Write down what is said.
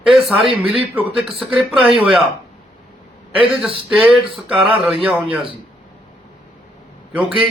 ایہہ ساری ملی بھگت اک سکرپٹ راہیں ہویا۔ ایہدے چ سٹیٹ سرکاراں رلیاں ہوئیاں سی، کیونکہ۔